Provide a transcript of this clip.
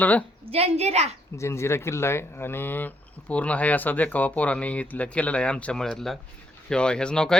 जंजिरा. जंजिरा किल्ला आहे आणि पूर्ण आहे असा देखावा पोरांनी इथला केलेला आहे आमच्या मळ्यातला. ह्याचं नाव काय?